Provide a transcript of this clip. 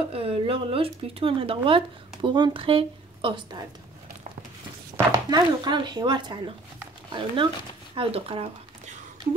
L'horloge, puis tourne à droite pour entrer au stade. نعاودو نقراو الحوار تاعنا، قالوا لنا عاودو قراوها.